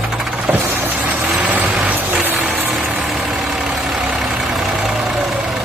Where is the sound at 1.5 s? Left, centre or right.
Right.